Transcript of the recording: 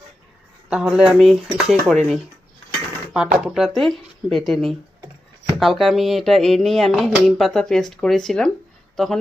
তাহলে আমি এসেই করে নিই, পাটা পোটাতে বেটে নিই। কালকে আমি এটা এনেই আমি নিম পাতা পেস্ট করেছিলাম, তখন।